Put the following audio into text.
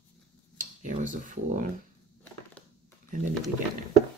There was a Fool and the New Beginning.